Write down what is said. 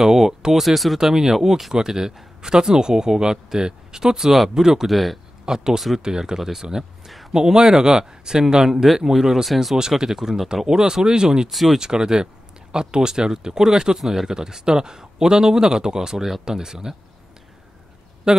を統制するためには大きく分けて2つの方法があって、1つは武力で圧倒するっていうやり方ですよね。お前らが戦乱でもういろいろ戦争を仕掛けてくるんだったら、俺はそれ以上に強い力で圧倒してやるって、これが一つのやり方です。だから織田信長とかはそれやったんですよね。だけ